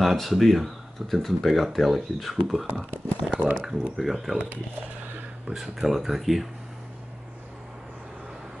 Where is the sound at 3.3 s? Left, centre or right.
Right.